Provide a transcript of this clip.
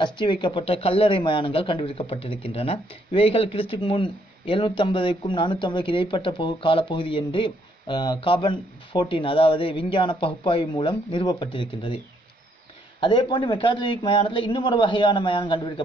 அஸ்தி வைக்கப்பட்ட கல்லறை மயானங்கள் கண்டுபிடிக்கப்பட்டிருக்கின்றன. இவைகள் கிறிஸ்துக்கு முன் 750க்கும் 450க்கும் இடைப்பட்ட காலப்பகுதி என்று கார்பன் 14 அதாவது விஞ்ஞான பகுப்பாய்வு மூலம் நிறுவப்பட்டிருக்கின்றது. அதே போன்று மெகாலித்திக் மயானத்தில் இன்னும் ஒரு வகையான மயானம் கண்டுபிடிக்க.